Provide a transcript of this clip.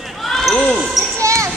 Ooh.